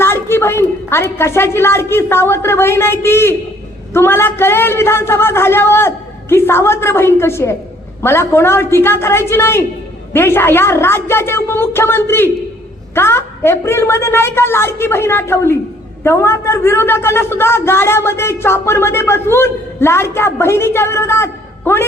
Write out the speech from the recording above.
लाडकी बहीण, अरे कशाची लाडकी? सावत्र बहीण आहे ती. तुम्हाला कळेल विधानसभा झाल्यावर की सावत्र बहीण कशी आहे. मला कोणावर टीका करायची नाही. या राज्याचे उपमुख्यमंत्री का एप्रिलमध्ये नाही का लाडकी बहीण आठवली? तेव्हा तर विरोधकांना सुद्धा गाड्यामध्ये, चॉपरमध्ये बसून लाडक्या बहिणीच्या विरोधात कोणी.